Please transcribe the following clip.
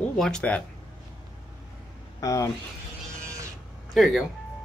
We'll watch that. There you go.